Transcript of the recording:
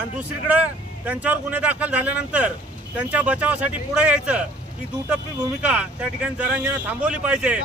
आणि दुसरीकडे त्यांच्यावर गुन्हे दाखल झाल्यानंतर त्यांच्या बचावासाठी पुढे यायचं, ही दुटप्पी भूमिका त्या ठिकाणी जरांगेनं थांबवली पाहिजे.